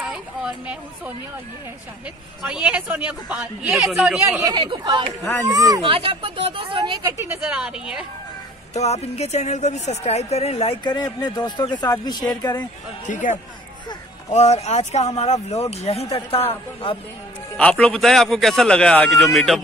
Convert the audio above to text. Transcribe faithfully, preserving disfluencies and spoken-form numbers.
और मैं हूँ सोनिया और ये है शाहिद और ये है सोनिया गोपाल, ये है सोनिया, ये है गोपाल। हाँ जी। आज आपको दो दो सोनिया इकट्ठी नजर आ रही है। तो आप इनके चैनल को भी सब्सक्राइब करें, लाइक करें, अपने दोस्तों के साथ भी शेयर करें, ठीक है। और आज का हमारा व्लॉग यहीं तक था। अब आप लोग बताएं आपको कैसा लगा आके जो मीटअप।